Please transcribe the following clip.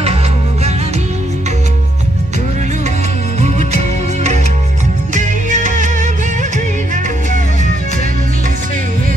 गामि।